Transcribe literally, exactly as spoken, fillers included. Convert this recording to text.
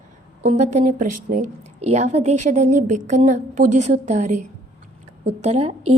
ಒಂಬತ್ತನೇ ಪ್ರಶ್ನೆ, ಯಾವ ದೇಶದಲ್ಲಿ ಬೆಕ್ಕನ್ನು ಪೂಜಿಸುತ್ತಾರೆ? ಉತ್ತರ.